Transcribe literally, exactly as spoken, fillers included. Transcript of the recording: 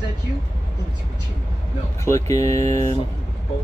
Clicking.